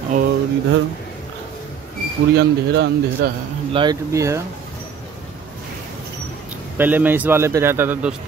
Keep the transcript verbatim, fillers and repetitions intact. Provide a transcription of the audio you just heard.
और इधर पूरी अंधेरा अंधेरा है, लाइट भी है। पहले मैं इस वाले पे रहता था दोस्तों।